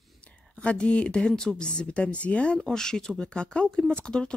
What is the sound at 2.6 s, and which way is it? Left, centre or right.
Speech, centre.